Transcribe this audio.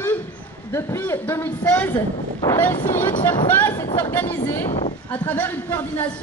Depuis 2016, on a essayé de faire face et de s'organiser à travers une coordination.